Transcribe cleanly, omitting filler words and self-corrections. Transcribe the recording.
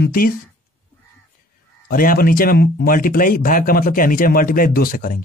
29, और यहाँ पर नीचे में मल्टीप्लाई, भाग का मतलब क्या है, नीचे में मल्टीप्लाई 2 से करेंगे।